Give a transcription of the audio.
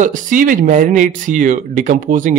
The sewage marinates here, decomposing.